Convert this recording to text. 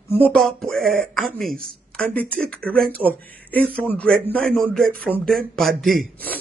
Mobile armies, and they take rent of 800, 900 from them per day.